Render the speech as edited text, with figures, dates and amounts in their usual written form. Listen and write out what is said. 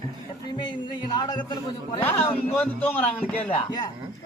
எப்பயுமே இன்னைக்கு நாடகத்துல கொஞ்சம் குறையா. ஏன் இங்க வந்து தூங்குறாங்கன்னு கேளு. ஏன்?